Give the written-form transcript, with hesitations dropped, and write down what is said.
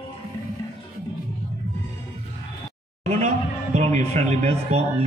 Borokni friendly match bo.